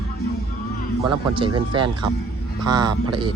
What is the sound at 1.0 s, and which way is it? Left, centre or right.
Speech, centre.